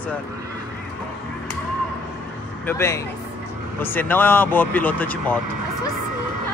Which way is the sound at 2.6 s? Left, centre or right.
Centre.